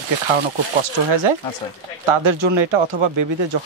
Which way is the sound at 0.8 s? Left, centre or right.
Right.